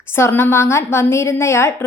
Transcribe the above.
സ്വർണം വാങ്ങാൻ വന്നിരുന്നയാൾ.